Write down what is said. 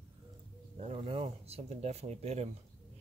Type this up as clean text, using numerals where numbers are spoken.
I don't know. Something definitely bit him.